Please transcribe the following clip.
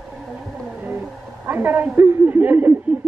Ay, caray.